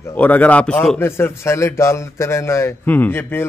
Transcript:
और अगर आप इसको आपने सिर्फ साइलेज डालते रहना है, ये बेल।